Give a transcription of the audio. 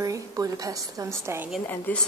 Budapest that I'm staying in, and this